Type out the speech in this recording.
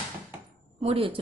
மூடி வச்சு.